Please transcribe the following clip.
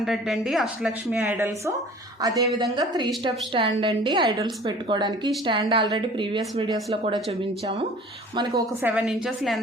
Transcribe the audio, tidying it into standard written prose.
100 అండి అష్టలక్ష్మి ఐడల్స్. అదేవిధంగా 3 step stand అండి ఐడల్స్ పెట్టుకోవడానికి. Stand already previous వీడియోస్లో కూడా చూపించాము. మనకు ఒక 7 ఇంచెస్ లెంత్.